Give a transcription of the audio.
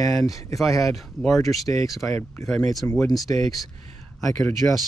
And if I had larger stakes, if I made some wooden stakes, I could adjust.